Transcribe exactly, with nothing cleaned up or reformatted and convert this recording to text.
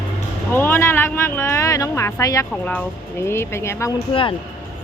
โอ้ น่ารักมากเลย น้องหมาไซส์ยักษ์ของเรา นี่เป็นไงบ้างเพื่อนๆ